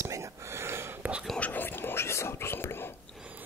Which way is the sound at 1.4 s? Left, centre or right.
Left.